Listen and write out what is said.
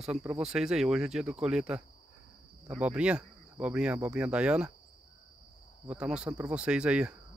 Mostrando pra vocês aí, hoje é dia do colheita da abobrinha, abobrinha Dayana. Vou estar mostrando pra vocês aí.